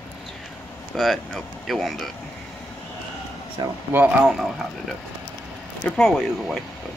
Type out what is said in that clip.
But nope, it won't do it. So, well, I don't know how to do it. There probably is a way, but.